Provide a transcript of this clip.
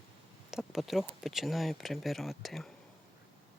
Так потроху починаю прибирати.